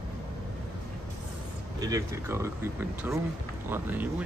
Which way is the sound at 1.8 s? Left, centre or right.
Centre.